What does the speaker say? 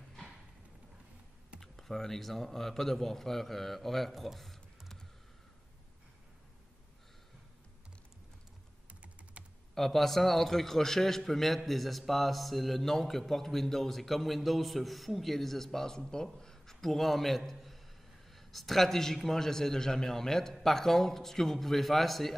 Pour faire un exemple, pas devoir faire horaire prof. En passant, entre crochets, je peux mettre des espaces. C'est le nom que porte Windows. Et comme Windows se fout qu'il y ait des espaces ou pas, je pourrais en mettre. Stratégiquement, j'essaie de jamais en mettre. Par contre, ce que vous pouvez faire, c'est